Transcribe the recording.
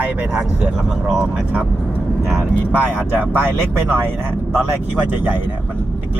ไปทางเขื่อนลำนางรองนะครับ มีป้ายอาจจะป้ายเล็กไปหน่อยนะฮะตอนแรกคิดว่าจะใหญ่นะมันเ